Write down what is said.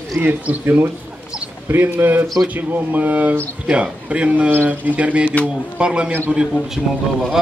Fie susținuți prin tot ce vom putea, prin intermediul Parlamentului Republicii Moldova,